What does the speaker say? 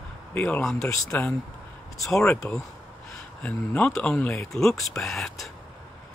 We all understand it's horrible, and not only it looks bad,